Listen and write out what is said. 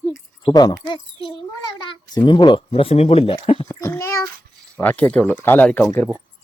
സൂപ്പറാണോ? Swimming പൂളോ? ഇവിടെ swimming പൂളില്ല, ബാക്കിയൊക്കെ ഉള്ളു. കാലഴുക്കാവും, കയറി പോ.